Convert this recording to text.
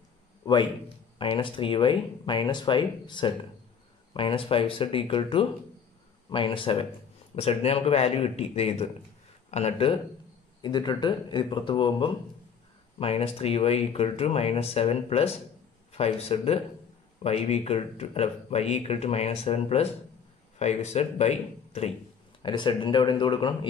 Y minus three y minus five z, minus five z equal to minus seven. അപ്പോൾ സെഡിന് നമുക്ക് value കിട്ടി ഇത്. എന്നിട്ട് ഇതിട്ടിട്ട് ഇത് ഇപ്പുറത്ത് പോകുമ്പം minus three y equal to minus seven plus five z, y equal to, അല്ല, y equal to minus seven plus five z by three. അതിൽ സെഡിന്റെ അവിടെ എന്ത് കൊടുക്കണം?